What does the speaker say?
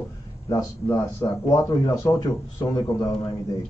Las 4 y las 8 son del condado de Miami-Dade.